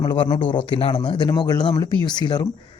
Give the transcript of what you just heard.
നമ്മൾ പറഞ്ഞു ഡൂറോത്തിനാണെന്ന്. ഇതിന് മുകളിൽ നമ്മൾ PU സീലറും